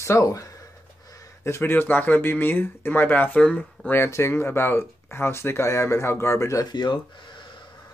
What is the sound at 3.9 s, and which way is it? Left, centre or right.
Speech, left.